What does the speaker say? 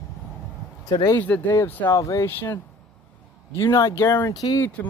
Today's the day of salvation. You're not guaranteed tomorrow.